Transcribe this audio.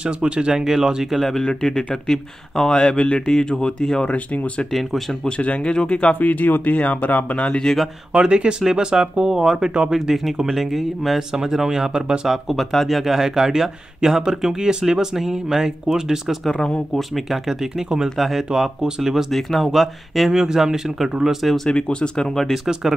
पूछे जाएंगे, logical ability, deductive ability जो होती है और रीजनिंग, उससे 10 क्वेश्चन पूछे जाएंगे, जो कि काफ़ी ईजी होती है। यहाँ पर आप बना लीजिएगा। और देखिए सिलेबस आपको और भी टॉपिक देखने को मिलेंगे, मैं समझ रहा हूँ यहाँ पर बस आपको बता दिया गया है एक आइडिया यहाँ पर, क्योंकि ये सिलेबस नहीं, मैं कोर्स डिस्कस कर रहा हूँ, कोर्स में क्या क्या देखने को मिलता है, तो आपको सिलेबस देखना होगा। AMU examination controller से उसे भी कोशिश करूँगा डिस्कस करने।